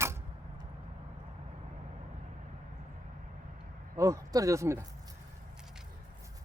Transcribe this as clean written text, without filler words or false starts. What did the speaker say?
떨어졌습니다.